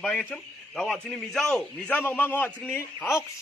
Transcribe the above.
Baengachim, da·o an·chingni mijao, mija mangmango an·chingni